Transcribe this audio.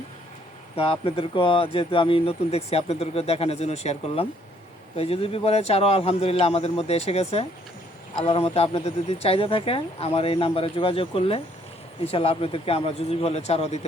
তো আপনাদেরকেও যেহেতু আমি নতুন দেখছি, আপনাদেরকে দেখানোর জন্য শেয়ার করলাম। তো এই জুজুবি ফলের চারাও আলহামদুলিল্লাহ আমাদের মধ্যে এসে গেছে। আল্লাহর রহমতে আপনাদের যদি চাহিদা থাকে আমার এই নাম্বারে যোগাযোগ করলে ইনশাল্লাহ আপনাদেরকে আমরা জুজুবি ফলের চারাও দিতে।